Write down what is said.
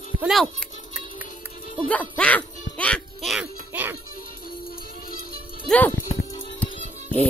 Oh no! Oh God! Ah! Ah! Ah! Ah! No!